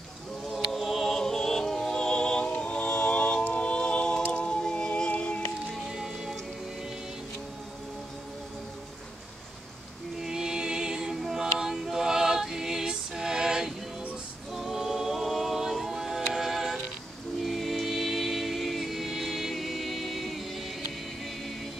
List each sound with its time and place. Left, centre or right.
0.7 s music: centre; by 2.4 s left
2.4 s a capella: left
4.3 s music: left
5.9 s music: centre
10.2 s music: centre
11.1 s a sound: centre
14.5 s choir: centre
17.4 s music: centre